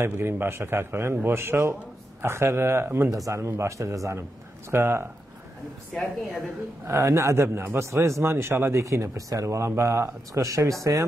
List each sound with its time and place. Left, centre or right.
0.0 s a man's voice: right
6.9 s a man's voice: right